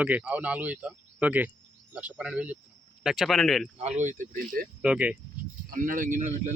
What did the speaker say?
Okay. ఆవు నాలుగో ఈత. ఓకే. 1,12,000 చెప్తున్నాం. 1,12,000. నాలుగో ఈత ఇప్పుడు ఇంతే. ఓకే. అన్నడం గిన్నడం ఎట్లా.